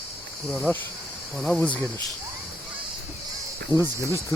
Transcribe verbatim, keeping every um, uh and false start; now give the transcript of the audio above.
Buralar bana vız gelir. Vız gelir.